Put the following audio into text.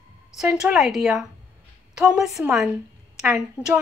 Central idea, Thomas Mann and John.